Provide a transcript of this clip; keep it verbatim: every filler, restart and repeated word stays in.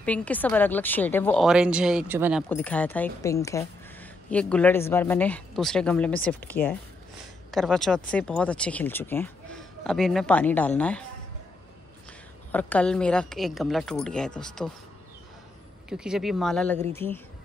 Pink के सब अलग अलग शेड है। वो ऑरेंज है एक जो मैंने आपको दिखाया था, एक पिंक है। ये गुल्लड़ इस बार मैंने दूसरे गमले में शिफ्ट किया है। करवा चौथ से बहुत अच्छे खिल चुके हैं। अभी इनमें पानी डालना है। और कल मेरा एक गमला टूट गया है दोस्तों, क्योंकि जब ये माला लग रही थी।